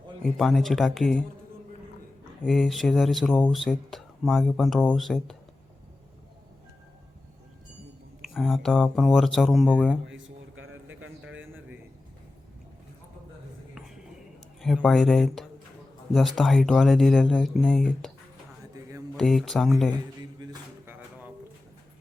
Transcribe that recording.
ही पाण्याची टाकी आहे. हे शेजारीच रो हाऊस आहेत, मागे पण रो हाऊस आहेत. आणि आता आपण वरचा रूम बघूया. हे पायऱ्या आहेत, जास्त हाईटवाल्या दिलेल्या नाही आहेत, ते एक चांगलं आहे.